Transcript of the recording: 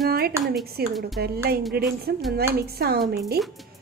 നന്നായിട്ടൊന്ന് മിക്സ് ചെയ്ത് കൊടുക്കുക. എല്ലാ ഇൻഗ്രീഡിയൻസും നന്നായി മിക്സ് ആവാൻ വേണ്ടി.